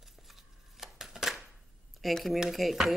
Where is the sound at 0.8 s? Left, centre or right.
Centre.